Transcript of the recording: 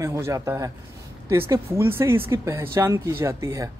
में हो जाता है। तो इसके फूल से ही इसकी पहचान की जाती है।